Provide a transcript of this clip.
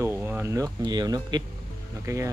Độ nước nhiều nước ít là cái.